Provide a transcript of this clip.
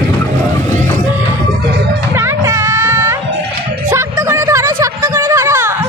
Tata. শক্ত করে ধরো, শক্ত করে ধরো।